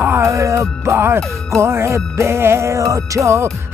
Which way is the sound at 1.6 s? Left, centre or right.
Right.